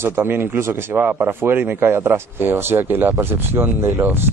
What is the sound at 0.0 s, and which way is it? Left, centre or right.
A man's voice, right.